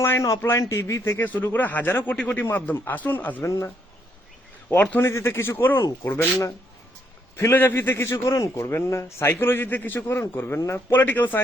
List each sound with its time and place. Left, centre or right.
0.0 s a man's voice: left
4.7 s a man's voice: left
5.0 s speech: left
5.8 s speech: left
7.5 s a man's voice: left
10.9 s a man's voice: left